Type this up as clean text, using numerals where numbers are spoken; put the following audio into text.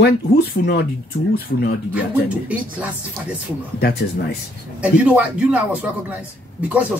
Whose funeral did you attend? I went to A Plus father's funeral. That is nice. And you know why? You know I was recognized? Because it was